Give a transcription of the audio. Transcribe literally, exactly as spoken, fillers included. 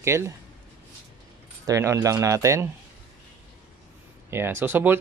Turn on lang natin. Ayan. So sa volt